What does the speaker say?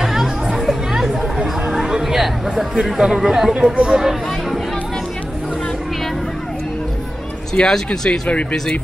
So yeah, as you can see, it's very busy.